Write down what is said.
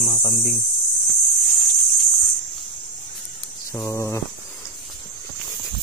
Mga kambing. So.